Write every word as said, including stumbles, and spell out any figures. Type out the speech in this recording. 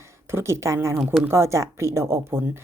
ธุรกิจการงานของคุณก็จะผลิดอกออกผล